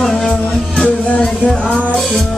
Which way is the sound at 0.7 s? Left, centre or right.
Left.